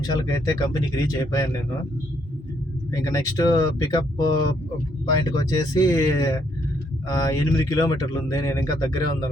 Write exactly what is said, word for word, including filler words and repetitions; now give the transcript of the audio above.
నిమిషాలకైతే కంపెనీకి రీచ్ అయిపోయాను నేను. ఇంకా నెక్స్ట్ పికప్ పాయింట్కి వచ్చేసి ఆ, ఎనిమిది కిలోమీటర్లు ఉంది. నేను ఇంకా దగ్గరే ఉంది.